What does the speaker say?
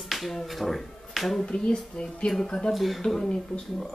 Второй. Второй приезд. Первый когда был, до войны, после?